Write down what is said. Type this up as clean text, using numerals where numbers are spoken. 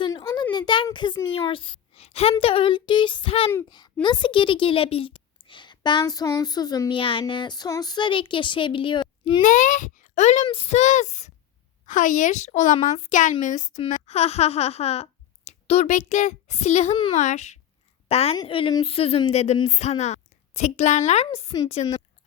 Ona neden kızmıyorsun? Hem de öldüysen nasıl geri gelebildin? Ben sonsuzum yani. Sonsuza dek yaşayabiliyorum. Ne? Ölümsüz. Hayır, olamaz. Gelme üstüme. Ha ha ha ha. Dur bekle, silahım var. Ben ölümsüzüm dedim sana. Tekrarlar mısın canım?